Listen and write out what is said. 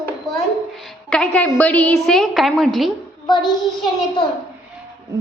पण. काय काय बडी से काय म्हटली? बडी शिक्षण येतो.